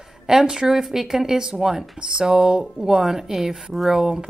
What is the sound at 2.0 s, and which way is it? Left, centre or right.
Speech, right.